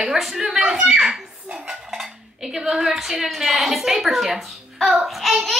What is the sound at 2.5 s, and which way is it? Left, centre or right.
A woman's voice, centre.